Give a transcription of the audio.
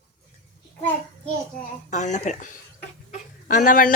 ആ, എന്നാ പിന്നെ എന്നാ.